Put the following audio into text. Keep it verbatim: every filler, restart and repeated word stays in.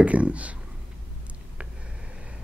Hurricanes.